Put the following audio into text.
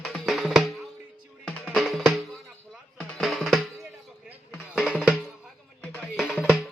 आवरी चिवरी पाना फुलाचा रेडा बकऱ्यात दिला. हाग म्हणली बाई.